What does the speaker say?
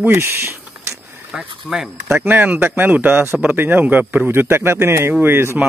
Wish. Teknen. Teknen udah sepertinya enggak berwujud teknet ini. Wis,